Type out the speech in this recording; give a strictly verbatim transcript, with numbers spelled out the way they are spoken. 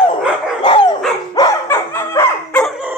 (no speech)